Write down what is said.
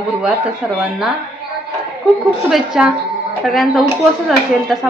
गुरुवार, तर सर्वांना खूप खूप शुभेच्छा. सगळ्यांचा उपवासच असेल तसा.